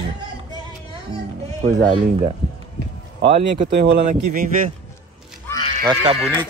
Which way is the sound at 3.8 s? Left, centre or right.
Right.